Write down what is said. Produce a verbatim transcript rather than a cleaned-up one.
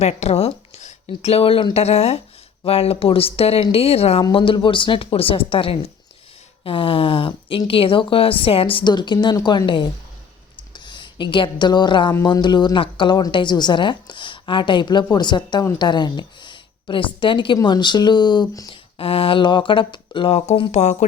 Better. ఇంట్లో వాళ్ళు ఉంటారా, వాళ్ళు పొడుస్తారండి, రాంమందులు పొడిచినట్టు పొడిచేస్తారండి. ఇంకేదో ఒక ఛాన్స్ దొరికిందనుకోండి, ఈ గెద్దలు, రామందులు, నక్కలు ఉంటాయి చూసారా, ఆ టైపులో పొడిచేస్తూ ఉంటారండి. ప్రస్తుతానికి మనుషులు లోకడ లోకం పాకుడు.